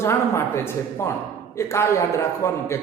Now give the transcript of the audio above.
જાણ માટે છે, પણ એક આ યાદ રાખવાનું કે.